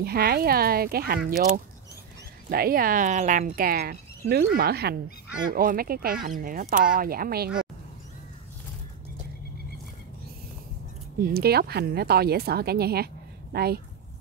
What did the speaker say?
Hái cái hành vô để làm cà nướng mỡ hành. Ôi ôi mấy cái cây hành này nó to dã man luôn. Ừ, cái gốc hành nó to dễ sợ cả nhà ha. Đây.